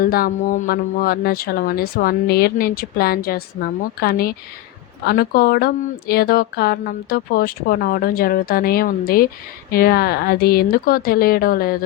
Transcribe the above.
వెళ్దాము మనము అరుణాచలం అనేసి 1 ఇయర్ నుంచి ప్లాన్ చేస్తున్నాము. కానీ అనుకోవడం ఏదో కారణంతో పోస్ట్పోన్ అవ్వడం జరుగుతూనే ఉంది. అది ఎందుకో తెలియడం లేదు.